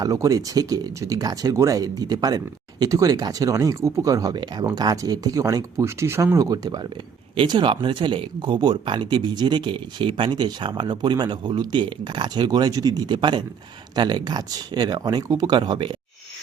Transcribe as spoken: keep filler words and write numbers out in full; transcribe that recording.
ভালো করে ছেঁকে যদি গাছের গোড়ায় দিতে পারেন, এতে করে গাছের অনেক উপকার হবে এবং গাছ এর থেকে অনেক পুষ্টি সংগ্রহ করতে পারবে। এছাড়াও আপনারা চাইলে গোবর পানিতে ভিজিয়ে রেখে সেই পানিতে সামান্য পরিমাণে হলুদ দিয়ে গাছের গোড়ায় যদি দিতে পারেন, তাহলে গাছের অনেক উপকার হবে।